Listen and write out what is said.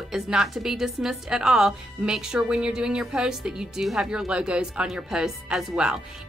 Is not to be dismissed at all. Make sure when you're doing your posts that you do have your logos on your posts as well.